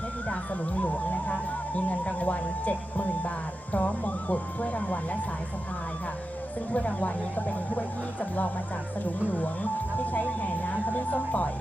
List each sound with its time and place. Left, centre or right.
0.3 s speech: left
6.7 s speech: left
10.0 s speech: left